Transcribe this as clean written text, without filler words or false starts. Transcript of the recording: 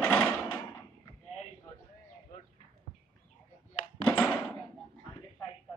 Very good, good.